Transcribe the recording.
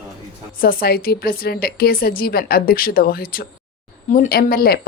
Society president K Sajeevan അധ്യക്ഷത വഹിച്ചു. മുൻ MLA.